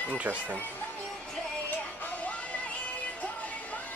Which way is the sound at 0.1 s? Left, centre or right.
Right.